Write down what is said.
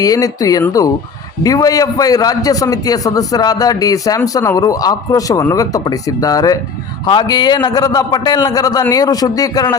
ಏನಿತ್ತು ಎಂದು ಡಿವೈಎಫ್ಐ ರಾಜ್ಯ ಸಮಿತಿಯ ಸದಸ್ಯರಾದ ಡಿ ಸ್ಯಾಮ್ಸನ್ ಅವರು ಆಕ್ರೋಶವನ್ನು ವ್ಯಕ್ತಪಡಿಸಿದ್ದಾರೆ. ಹಾಗೆಯೇ ನಗರದ ಪಟೇಲ್ ನಗರದ ನೀರು ಶುದ್ಧೀಕರಣ.